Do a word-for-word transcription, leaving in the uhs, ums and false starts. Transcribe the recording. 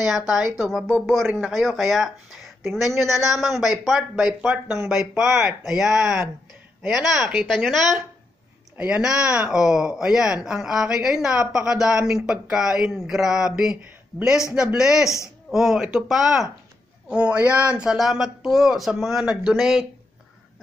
Yata ito, maboboring na kayo. Kaya tingnan nyo na lamang by part, by part ng by part. Ayan. Ayan na, kita nyo na? Ayan na. Oh, ayan. Ang aking ay napakadaming pagkain. Grabe. Bless na bless. Oh, ito pa. Oh, ayan. Salamat po sa mga nag-donate.